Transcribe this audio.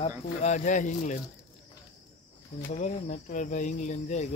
બાપુ આ જાય ઇંગ્લેન્ડ, તને ખબર હે? નટવરભાઈ ઇંગ્લેન્ડ જાય.